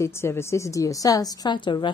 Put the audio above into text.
State Services (DSS) tried to arrest.